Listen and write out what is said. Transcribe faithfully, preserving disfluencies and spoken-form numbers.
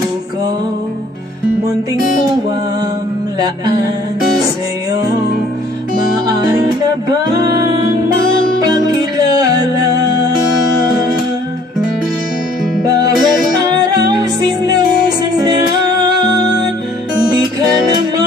Ko, munting puwang laan sa'yo. Maaari na bang magpakilala? Bawat araw sinusundan, di ka naman.